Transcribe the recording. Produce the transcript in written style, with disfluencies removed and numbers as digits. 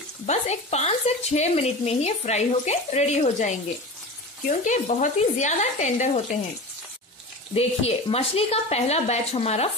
बस एक 5 से 6 मिनट में ही ये फ्राई होके रेडी हो जाएंगे, क्योंकि बहुत ही ज्यादा टेंडर होते हैं। देखिए मछली का पहला बैच हमारा।